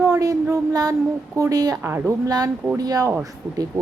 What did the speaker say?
নরেন্দ্র ম্লান মুখ করে আরও ম্লান করিয়া অস্ফুটে।